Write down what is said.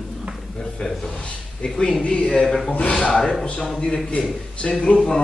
Perfetto. E quindi per completare possiamo dire che se il gruppo non